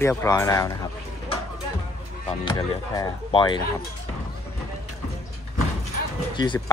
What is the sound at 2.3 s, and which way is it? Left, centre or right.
Speech, centre.